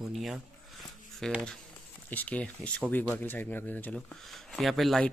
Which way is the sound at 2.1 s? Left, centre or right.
Left.